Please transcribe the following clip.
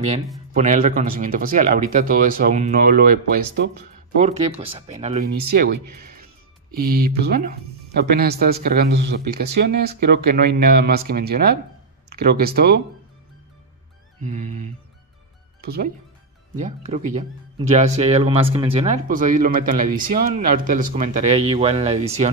Poner el reconocimiento facial. Ahorita todo eso aún no lo he puesto porque pues apenas lo inicié, güey. Y pues bueno, apenas está descargando sus aplicaciones. Creo que no hay nada más que mencionar. Creo que es todo. Pues vaya, ya, creo que ya. Ya si hay algo más que mencionar, pues ahí lo meto en la edición. Ahorita les comentaré ahí igual en la edición.